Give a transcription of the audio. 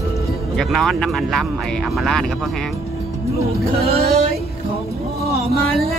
อยากนอนนำอันลำไอ้อำมาลานี่ก็พอแฮง ลูกเขยของพ่อมาแล